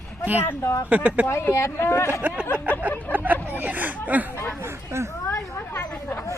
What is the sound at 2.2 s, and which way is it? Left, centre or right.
Speech, right.